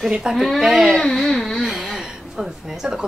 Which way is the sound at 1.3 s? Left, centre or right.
Centre.